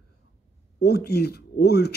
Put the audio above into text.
O ülke.